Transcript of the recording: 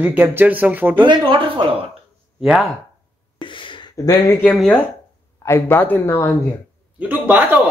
We captured some photos. You went waterfall or what? Yeah. Then we came here. I bathed and now I'm here. You took bath or what?